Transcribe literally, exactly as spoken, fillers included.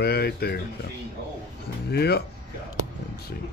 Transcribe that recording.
Right there. So, yep. Let's see.